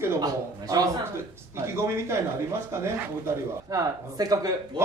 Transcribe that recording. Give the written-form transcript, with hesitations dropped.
けども、お願いします。意気込みみたいなのありますかね、お二人は。せっかく。